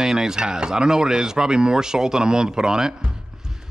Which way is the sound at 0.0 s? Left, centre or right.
Right.